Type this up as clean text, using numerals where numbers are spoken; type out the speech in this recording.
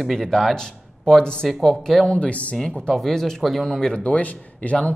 Possibilidades, pode ser qualquer um dos 5, talvez eu escolhi o número 2 e já não